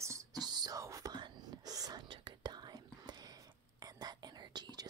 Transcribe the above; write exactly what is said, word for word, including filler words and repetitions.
So fun, such a good time. And that energy just